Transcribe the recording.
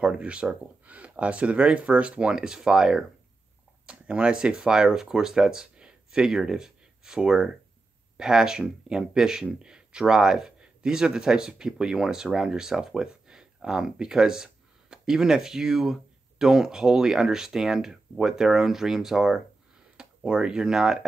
Part of your circle. So the very first one is fire. And when I say fire, of course, that's figurative for passion, ambition, drive. These are the types of people you want to surround yourself with, because even if you don't wholly understand what their own dreams are, or you're not